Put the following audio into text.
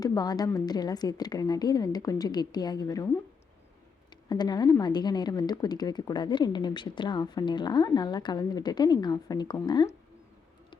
பாதாம் முந்திரியெல்லாம் சேர்த்துருக்கிறங்காட்டி இது வந்து கொஞ்சம் கெட்டியாகி வரும். அதனால் நம்ம அதிக நேரம் வந்து கொதிக்க வைக்கக்கூடாது. 2 நிமிஷத்தில் ஆஃப் பண்ணிடலாம். நல்லா கலந்து விட்டுட்டு நீங்கள் ஆஃப் பண்ணிக்கோங்க.